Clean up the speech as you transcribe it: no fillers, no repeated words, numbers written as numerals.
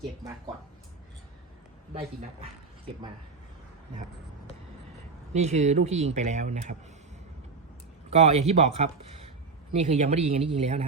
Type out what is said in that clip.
เก็บมาก่อน ได้กี่นัดอ่ะเก็บมานะครับ นี่คือลูกที่ยิงไปแล้วนะครับ ก็อย่างที่บอกครับ นี่คือยังไม่ได้ยิงอันนี้ยิงแล้วนะ